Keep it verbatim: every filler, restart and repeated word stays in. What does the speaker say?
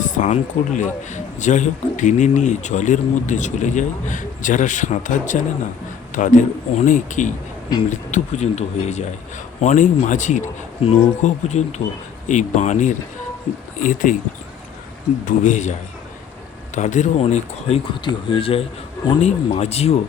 স্নান করলে যাই হোক টেনে নিয়ে জলের মধ্যে চলে যায়। যারা সাঁতার জানে না তাদের অনেকেই মৃত্যু পর্যন্ত হয়ে যায়। অনেক মাঝির নৌকো পর্যন্ত এই বানের এতে ডুবে যায়, তাদেরও অনেক ক্ষয়ক্ষতি হয়ে যায়। অনেক মাঝিও।